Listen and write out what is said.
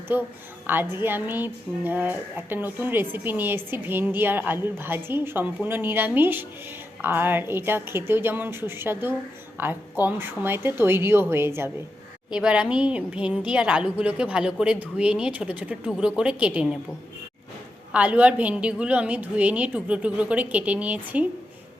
তো আজকে আমি একটা নতুন রেসিপি নিয়ে এসেছি, ভেন্ডি আর আলুর ভাজি, সম্পূর্ণ নিরামিষ। আর এটা খেতেও যেমন সুস্বাদু আর কম সময়তে তৈরিও হয়ে যাবে। এবার আমি ভেন্ডি আর আলুগুলোকে ভালো করে ধুয়ে নিয়ে ছোট ছোট টুকরো করে কেটে নেব। আলু আর ভেন্ডিগুলো আমি ধুয়ে নিয়ে টুকরো টুকরো করে কেটে নিয়েছি।